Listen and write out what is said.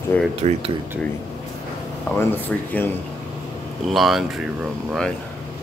Jared 333. I'm in the freaking laundry room, right?